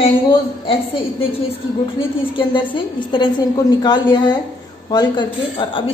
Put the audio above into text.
Mangoes ऐसे देखिए, इसकी गुठली थी इसके अंदर से, इस तरह से इनको निकाल लिया है हॉल करके। और अब।